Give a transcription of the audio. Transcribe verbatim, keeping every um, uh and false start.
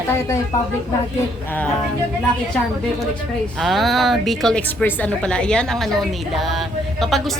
Tayo tayo public market. Ah. Uh, Lucky Charm, Bicol Express. Ah, Bicol Express ano pala. Ayan ang ano nila. Kapag gusto